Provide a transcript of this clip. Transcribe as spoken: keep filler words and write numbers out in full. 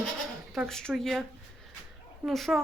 Так що є. Ну що,